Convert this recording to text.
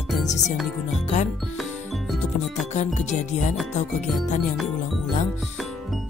Tenses yang digunakan untuk menyatakan kejadian atau kegiatan yang diulang-ulang.